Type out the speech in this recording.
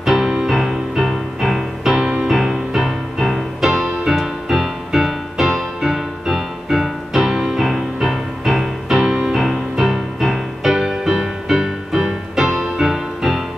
(no speech)